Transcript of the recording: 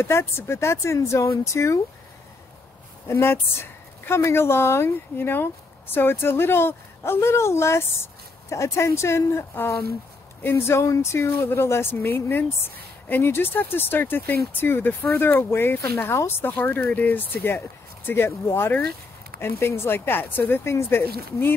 But that's in zone 2, and that's coming along, you know. So it's a little less attention in zone 2, a little less maintenance. And you just have to start to think too, the further away from the house, the harder it is to get water and things like that. So the things that need